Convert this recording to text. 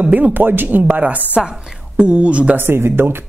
Também não pode embaraçar o uso da servidão que